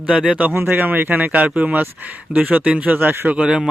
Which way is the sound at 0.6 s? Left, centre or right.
Right.